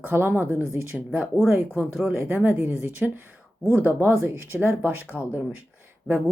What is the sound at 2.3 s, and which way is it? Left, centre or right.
Speech, right.